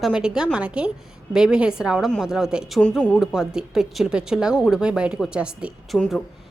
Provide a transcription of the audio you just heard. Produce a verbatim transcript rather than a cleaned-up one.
ఆటోమేటిక్గా మనకి baby hairs రావడం మొదలవుతాయి. చుండ్రు ఊడిపోద్ది, పెచ్చులు పెచ్చుల్లాగా ఊడిపోయి బయటకు వచ్చేస్తుంది చుండ్రు.